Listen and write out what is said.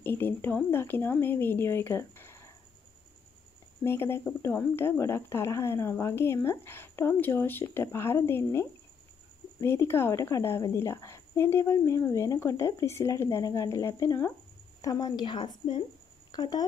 ඉතින් ටොම් දකිනවා මේ වීඩියෝ එක. මේක දැකපු ටොම්ට ගොඩක් තරහ යනවා වගේම ටොම් ජෝෂ්ට පහර දෙන්නේ වේදිකාවට කඩා වැදිලා. මේ දේවල් මෙහෙම වෙනකොට ප්‍රිසිලාට දැනගන්න ලැබෙනවා තමන්ගේ හස්බන්ඩ් කතා.